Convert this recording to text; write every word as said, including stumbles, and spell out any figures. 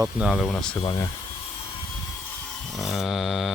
Ale u nas chyba nie. Eee,